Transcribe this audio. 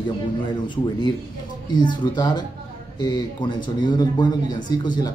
Un buñuelo, un souvenir y disfrutar con el sonido de unos buenos villancicos y el